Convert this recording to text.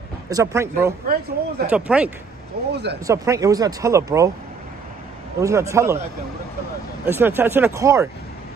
It's a prank, bro. Prank? So what was that? It's a prank. So what was that? It's a prank. It was Nutella, bro. It was Nutella. It's Nutella. It's in a car.